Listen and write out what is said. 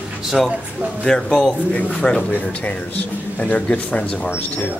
So they're both incredibly entertainers, and they're good friends of ours too.